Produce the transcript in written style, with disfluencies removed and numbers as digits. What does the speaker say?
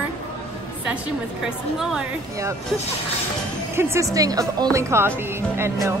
Session with Chris and Lore. Yep. Consisting of only coffee and no